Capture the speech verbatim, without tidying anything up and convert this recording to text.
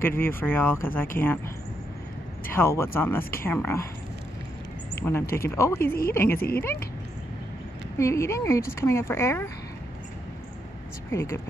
Good view for y'all because I can't tell what's on this camera when I'm taking. Oh, he's eating. Is he eating? Are you eating? Or are you just coming up for air? It's a pretty good.